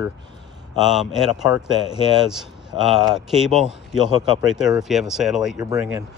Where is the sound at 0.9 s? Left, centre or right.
Centre.